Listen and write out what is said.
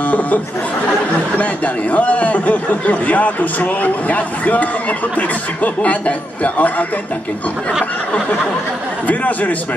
Jsme dali hole. Já tu svou. Já tu svou. Otec svou. A ten taky. Vyrazili jsme.